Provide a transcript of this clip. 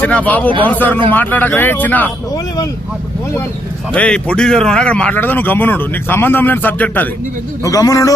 చిన్న బాబు బౌన్సర్, నువ్వు మాట్లాడక రే చిన్న. ఏ ప్రొడ్యూసర్ అక్కడ మాట్లాడదా, నువ్వు గమ్మునుడు. నీకు సంబంధం లేని సబ్జెక్ట్ అది, నువ్వు గమ్మునుడు.